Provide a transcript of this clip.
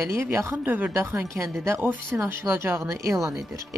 Əliyev yaxın dövrdə Xankəndidə ofisin açılacağını elan edir.